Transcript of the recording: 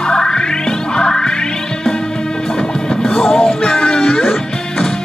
Homer!